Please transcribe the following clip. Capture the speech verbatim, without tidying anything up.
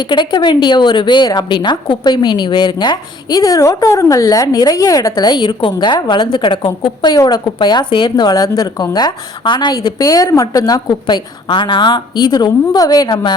கிடைக்க வேண்டிய ஒரு வேர் அப்படின்னா குப்பை மேனி வேருங்க. இது ரோட்டோரங்களில் நிறைய இடத்துல இருக்குங்க, வளர்ந்து கிடக்கும். குப்பையோட குப்பையாக சேர்ந்து வளர்ந்து இருக்குங்க. ஆனால் இது பேர் மட்டும்தான் குப்பை. ஆனால் இது ரொம்பவே நம்ம